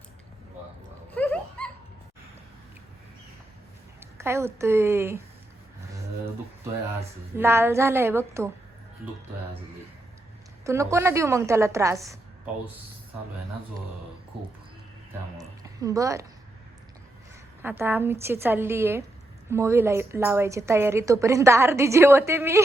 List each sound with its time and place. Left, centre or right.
1.1 s a sound: centre
4.2 s a woman's voice: centre
7.3 s a woman's voice: centre
10.6 s a woman's voice: centre
15.4 s a woman's voice: centre
17.6 s a woman's voice: centre